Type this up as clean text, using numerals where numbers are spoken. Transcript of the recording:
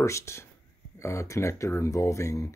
First connector involving